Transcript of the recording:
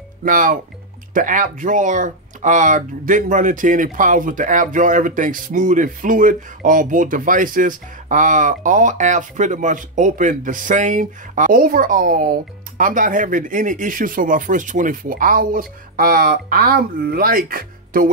Now, the app drawer, didn't run into any problems with the app drawer. Everything's smooth and fluid on both devices. All apps pretty much open the same. Overall, I'm not having any issues for my first 24 hours. I'm like the